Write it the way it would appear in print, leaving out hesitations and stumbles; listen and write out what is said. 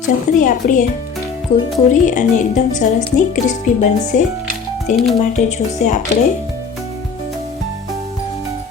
ચકરી આપણી કુરકુરી અને એકદમ સરસની ક્રિસ્પી બનશે. તેની માટે જોશે આપણે.